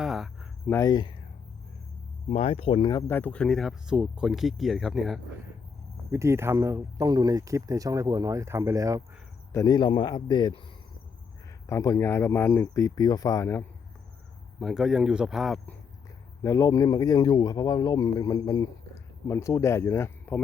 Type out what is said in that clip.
ใน ไม้ผลครับได้ทุกชนิดนะครับ สูตรคนขี้เกียจครับเนี่ยฮะ วิธีทำต้องดูในคลิปในช่องไร่ผัวน้อยทำไปแล้ว แต่นี่เรามาอัปเดต ตามผลงานประมาณ1 ปีปีกว่าๆนะครับ มันก็ยังอยู่สภาพ แล้วร่มนี่มันก็ยังอยู่ครับเพราะว่าร่ม มันสู้แดดอยู่นะเพราะ